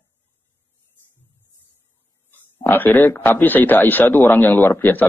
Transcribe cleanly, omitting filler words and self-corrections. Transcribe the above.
Akhirnya, tapi Sayyidah Aisyah itu orang yang luar biasa.